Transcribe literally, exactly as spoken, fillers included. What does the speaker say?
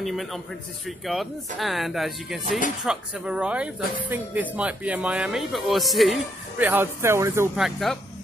Monument on Princes Street Gardens, and as you can see, trucks have arrived. I think this might be a Miami, but we'll see. A bit hard to tell when it's all packed up.